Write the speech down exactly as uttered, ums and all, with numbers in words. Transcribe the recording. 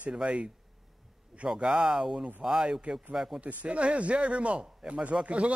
Se ele vai jogar ou não vai, o que, o que vai acontecer. Tá na reserva, irmão. É, mas eu acredito. Tá jogando.